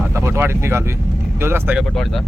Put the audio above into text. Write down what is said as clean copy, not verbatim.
आता भटवाडीत निघालोय. तोच रस्ता आहे का भटवाडीचा?